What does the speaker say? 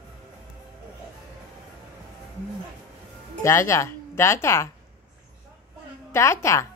Dada, Dada, Dada.